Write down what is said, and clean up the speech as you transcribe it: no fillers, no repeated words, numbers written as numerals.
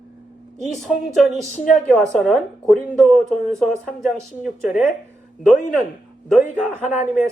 이 성전이 신약에 와서는 고린도전서 3장 16절에 너희는 너희가 하나님의